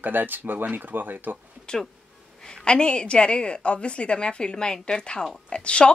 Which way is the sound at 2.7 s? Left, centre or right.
Left.